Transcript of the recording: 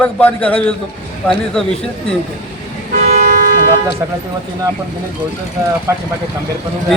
पाणी खराब येतो, पाणीचा विषयच नाही काही. मग आपल्या सगळ्याच्या वतीनं आपण दिनेश भाऊच्या पाठीमागे खंबीरपणे उभे.